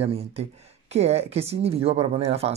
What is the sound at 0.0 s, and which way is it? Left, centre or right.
Speech, right.